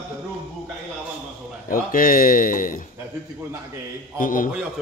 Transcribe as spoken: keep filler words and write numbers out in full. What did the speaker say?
Baru bukai lawang, Mas Soleh, ya. Oke. Jadi dikulnake. Apa-apa ya aja.